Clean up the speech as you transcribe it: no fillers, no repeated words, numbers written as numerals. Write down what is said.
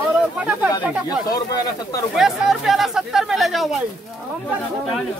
और फटाफट। ये 100 रुपए वाला 70 रुपए। ये 100 रुपये वाला 70 में ले जाओ भाई।